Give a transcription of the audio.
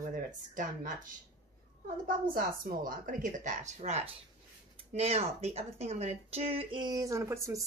Whether it's done much. Oh, the bubbles are smaller. I've got to give it that. Right. Now, the other thing I'm going to do is I'm going to put some